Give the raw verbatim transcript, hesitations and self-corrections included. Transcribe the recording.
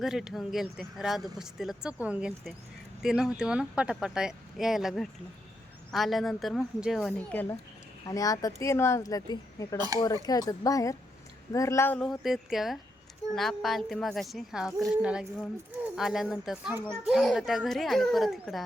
घरी ठेवून गेलते, राधूपशी तिला चुकवून गेलते, ती नव्हती म्हणून पटापटा यायला भेटलं. आल्यानंतर मग जेवण हे केलं आणि आता तीन वाजल्या ती. इकडं पोरं खेळतात बाहेर. घर लावलं होतं इतक्या वेळ आणि आप्पा आलते मगाशी. हा कृष्णाला घेऊन आल्यानंतर थांबून थांबलं त्या घरी आणि परत इकडं.